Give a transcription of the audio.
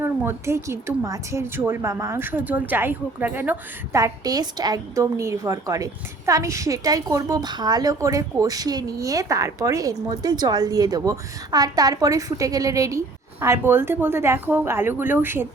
মধ্যেই কিন্তু মাছের ঝোল বা মাংসর ঝোল যাই হোক না কেন তার টেস্ট একদম নির্ভর করে। তা আমি সেটাই করব, ভালো করে কষিয়ে নিয়ে তারপরে এর মধ্যে জল দিয়ে দেবো, আর তারপরে ফুটে গেলে রেডি। আর বলতে বলতে দেখো আলুগুলোও সেদ্ধ।